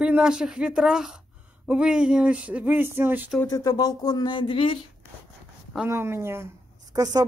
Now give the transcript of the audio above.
При наших ветрах выяснилось, что вот эта балконная дверь, она у меня с.